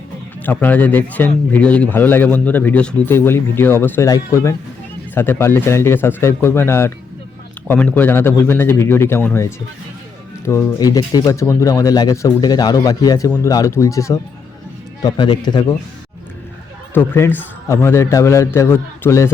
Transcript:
আপনারা যে দেখছেন ভিডিও যদি ভালো লাগে বন্ধুরা, ভিডিও শুরুতেই বলি, ভিডিও অবশ্যই লাইক করবেন, সাথে পারলে চ্যানেলটিকে সাবস্ক্রাইব করবেন আর কমেন্ট করে জানাতে ভুলবেন না যে ভিডিওটি কেমন হয়েছে। তো এই দেখতেই পাচ্ছ বন্ধুরা, আমাদের লাগেজ সব উঠে গেছে, আরও বাকি আছে বন্ধুরা, আরও তুলছে সব। তো আপনারা দেখতে থাকো। তো ফ্রেন্ডস, আপনাদের ট্রাভেলার দেখো চলে এসেছে।